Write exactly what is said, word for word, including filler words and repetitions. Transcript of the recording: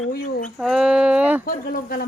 อยู่ เออ เพิ่นก็ลงกะละ